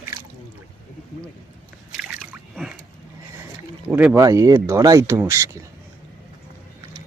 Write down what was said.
ওরে ভাই, এ ধরাই তো মুশকিল।